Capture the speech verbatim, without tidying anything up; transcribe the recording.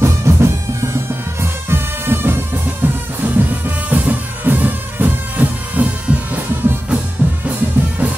(no speech)